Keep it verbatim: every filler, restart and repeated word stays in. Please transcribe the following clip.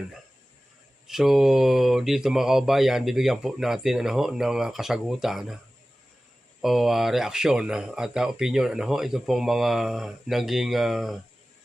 So dito, mga kababayan, bibigyan po natin ano ho, ng uh, kasagutan o uh, reaksyon at uh, opinion ano ho, ito pong mga naging uh,